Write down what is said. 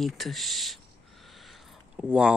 Bonitas. Uau.